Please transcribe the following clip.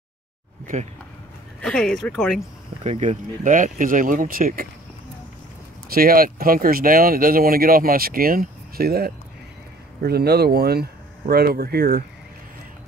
Okay. Okay, it's recording. Okay, good. That is a little tick. See how it hunkers down? It doesn't want to get off my skin. See that? There's another one right over here.